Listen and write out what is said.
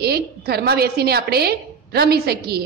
એ ઘરમાં બેસીને આપણે રમી શકીએ.